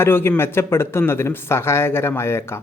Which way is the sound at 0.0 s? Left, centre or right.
Left.